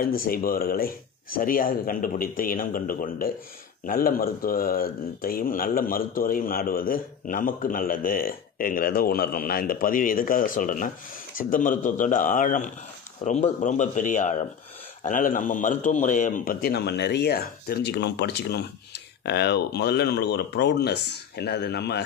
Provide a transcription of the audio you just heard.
ஆழ்ந்து செய்பவர்களை சரியாக கண்டுபிடித்து இனம் கண்டு கொண்டு நல்ல மருத்துவத்தையும் நல்ல மருத்துவரையும் நாடுவது நமக்கு நல்லதுங்கிறத உணரணும். நான் இந்த பதிவு எதுக்காக சொல்கிறேன்னா, சித்த மருத்துவத்தோட ஆழம் ரொம்ப ரொம்ப பெரிய ஆழம். அதனால் நம்ம மருத்துவ முறையை பற்றி நம்ம நிறைய தெரிஞ்சுக்கணும், படிச்சுக்கணும். முதல்ல நம்மளுக்கு ஒரு ப்ரௌட்னஸ் என்னது, நம்ம.